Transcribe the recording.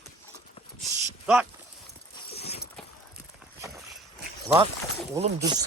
Şşt, lan. Lan oğlum dur.